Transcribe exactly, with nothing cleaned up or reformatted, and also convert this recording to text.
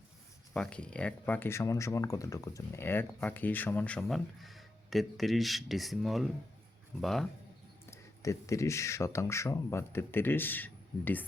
পাখি, এক পাখি সমান সমান কতটুকু জমি? এক পাখি সমান সমান তেত্রিশ ডিসিমল বা তেত্রিশ শতাংশ বা তেত্রিশ ডিস।